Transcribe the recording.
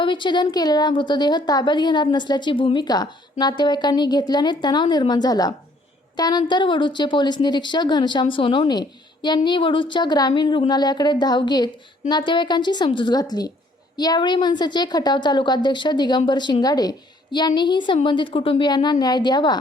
शवविच्छेदन केलेला मृतदेह ताब्यात घेणार नसल्याची भूमिका नातेवाईकांनी घेतल्याने तणाव निर्माण झाला. त्यानंतर वडूजचे पोलीस निरीक्षक घनश्याम सोनवणे यांनी वडूजच्या ग्रामीण रुग्णालयाकडे धाव घेत नातेवाईकांची समजूत घातली. यावेळी मनसेचे खटाव तालुकाध्यक्ष दिगंबर शिंगाडे यांनीही संबंधित कुटुंबियांना न्याय द्यावा.